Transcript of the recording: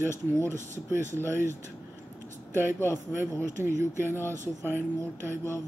Just more specialized type of web hosting. You can also find more type of.